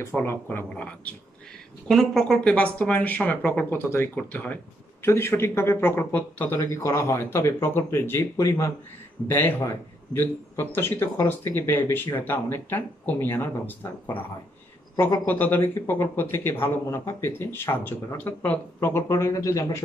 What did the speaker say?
Follow up করা বলা হচ্ছে। কোনো প্রকল্পে বাস্তবায়নের সময় প্রকল্প তদারকি করতে হয়। যদি সঠিকভাবে প্রকল্প তদারকি করা হয় তবে প্রকল্পের যে পরিমাণ ব্যয় হয়, যদি প্রত্যাশিত খরচ থেকে ব্যয় বেশি হয় তা অনেকটা কমিয়ে আনার ব্যবস্থা করা হয়। প্রকল্প তদারকি প্রকল্প থেকে ভালো মুনাফা পেতে সাহায্য করে। অর্থাৎ প্রকল্পটাকে যদি আমরা